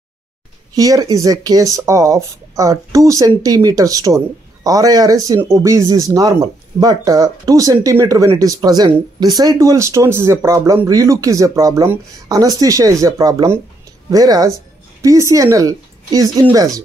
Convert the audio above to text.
Here is a case of a 2 centimeter stone. RIRS in obese is normal, but 2 centimeter when it is present, residual stones is a problem, relook is a problem, anesthesia is a problem, whereas PCNL is invasive.